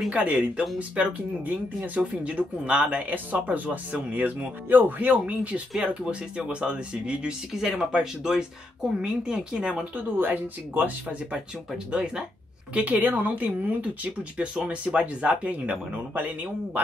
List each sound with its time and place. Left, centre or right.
0.1 s speech: right
10.1 s speech: right
11.9 s speech: right